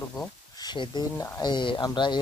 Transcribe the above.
সেদিন আমরা।